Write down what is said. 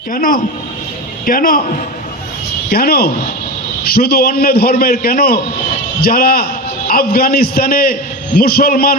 কেন কেন কেন শুধু অন্য ধর্মের কেন? যারা আফগানিস্তানে মুসলমান।